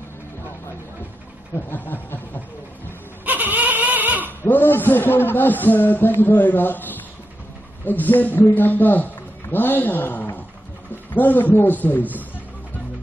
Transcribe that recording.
Well done, Sickle. Nice turn. Thank you very much. Exemplary number 9. Round of applause, please.